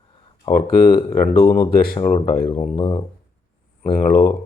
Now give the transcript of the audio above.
അവർക്ക് രണ്ട് മൂന്ന് ഉദ്ദേശങ്ങളുണ്ടായിരുന്നു. ഒന്ന്, നിങ്ങളോ.